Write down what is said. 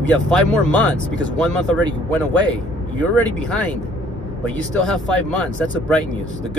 You have 5 more months because 1 month already went away. You're already behind, but you still have 5 months. That's a bright news. The good